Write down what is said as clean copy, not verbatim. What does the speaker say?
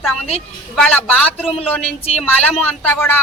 ఉంది. ఇవాళ బాత్రూమ్ లో నుంచి మలము అంతా కూడా.